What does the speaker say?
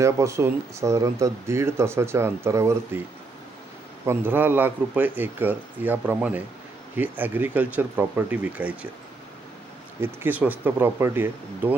पुण्यापासून साधारणतः 1.5 तासाच्या अंतरावरती 15 लाख रुपये एकर याप्रमाणे ही ॲग्रिकल्चर प्रॉपर्टी विकायची आहे. इतकी स्वस्त प्रॉपर्टी आहे. 2.